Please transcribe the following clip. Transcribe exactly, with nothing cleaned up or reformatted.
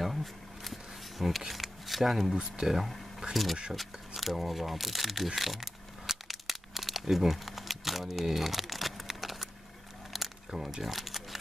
Donc, dernier booster, Primo Choc. Espérons avoir un peu plus de chance. Et bon, dans les... Comment dire?